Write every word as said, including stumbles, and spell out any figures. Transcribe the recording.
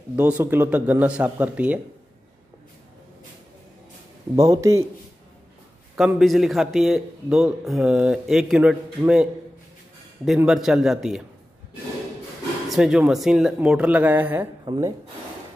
दो सौ किलो तक गन्ना साफ करती है। बहुत ही कम बिजली खाती है, दो एक यूनिट में दिन भर चल जाती है। इसमें जो मशीन मोटर लगाया है हमने।